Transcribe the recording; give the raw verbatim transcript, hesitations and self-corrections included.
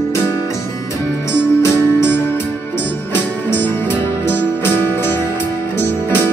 (no speech)